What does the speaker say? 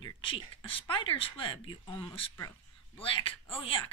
Your cheek, a spider's web you almost broke. Black, oh yuck.